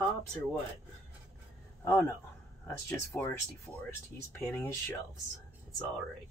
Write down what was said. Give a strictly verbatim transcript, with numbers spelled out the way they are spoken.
Cops or what? Oh no, that's just Foresty Forest. He's painting his shelves. It's alright.